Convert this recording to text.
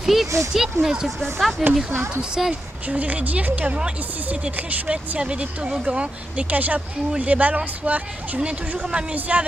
Suis petite, mais je peux pas venir là tout seul. Je voudrais dire qu'avant, ici, c'était très chouette. Il y avait des toboggans, des cages à poules, des balançoires. Je venais toujours m'amuser avec.